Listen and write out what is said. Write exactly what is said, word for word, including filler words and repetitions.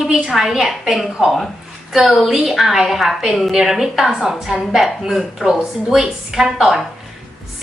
ที่พี่ใช้เนี่ยเป็นของ Girly Eye นะคะ เป็นเนรมิตตาสองชั้นแบบมือโปรด้วยขั้นตอน